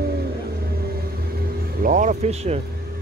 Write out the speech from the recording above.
A lot of fish.